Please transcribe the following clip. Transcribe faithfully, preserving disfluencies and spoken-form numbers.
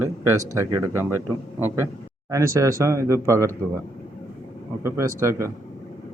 പേസ്റ്റാക്കി എടുക്കാൻ പറ്റും. ഓക്കെ, അതിനുശേഷം ഇത് പകർത്തുക. ഓക്കെ, പേസ്റ്റാക്കുക.